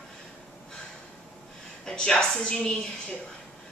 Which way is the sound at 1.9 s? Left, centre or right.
Centre.